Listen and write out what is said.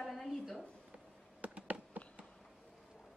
Al analito.